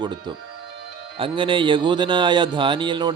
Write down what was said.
കൊടുത്തു. അങ്ങനെ യഹൂദനായ ദാനിയേലിനോട്.